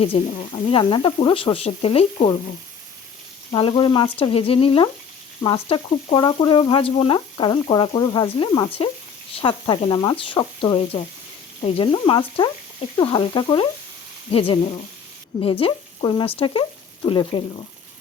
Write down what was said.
ভেজে নেব। আমি রান্নাটা পুরো সর্ষের তেলেই করব। ভালো করে মাছটা ভেজে নিলাম। মাছটা খুব কড়া করেও ভাজবো না, কারণ কড়া করে ভাজলে মাছের স্বাদ থাকে না, মাছ শক্ত হয়ে যায়। এই জন্য মাছটা একটু হালকা করে ভেজে নেব। ভেজে কই মাছটাকে তুলে ফেলবো।